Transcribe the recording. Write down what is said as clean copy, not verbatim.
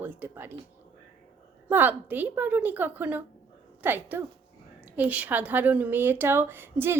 বলতে পারি। ভাবতেই পারোনি কখনো, তাই তো? এই সাধারণ মেয়েটাও যে।